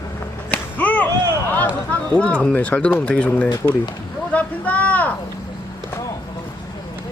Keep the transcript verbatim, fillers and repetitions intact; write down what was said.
볼은 좋네. 잘 들어오면 되게 좋네, 볼이. 잡힌다.